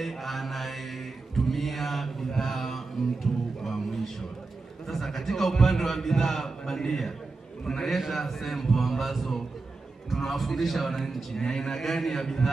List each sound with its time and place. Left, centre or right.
0.0 s a man's voice: centre
1.3 s mantra: centre
4.8 s a man's voice: centre